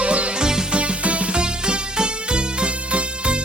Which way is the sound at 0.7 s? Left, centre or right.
Right.